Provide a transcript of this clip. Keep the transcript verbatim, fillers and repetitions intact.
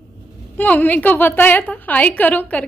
Mummy को बताया था हाय करो कर।